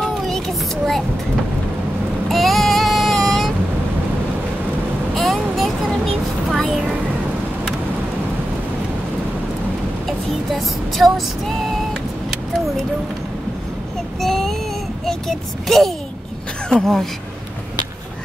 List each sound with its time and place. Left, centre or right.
0.0 s child singing: centre
2.2 s a sound: centre
5.1 s vehicle: centre
10.0 s female singing: centre
14.2 s child singing: centre
15.0 s a woman's voice: centre